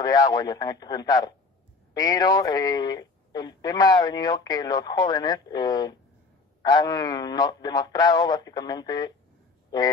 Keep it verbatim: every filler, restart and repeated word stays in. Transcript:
De agua y les han hecho sentar. Pero eh, el tema ha venido que los jóvenes eh, han no, demostrado básicamente eh,